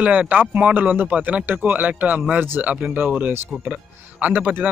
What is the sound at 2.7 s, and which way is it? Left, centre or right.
Speech, right.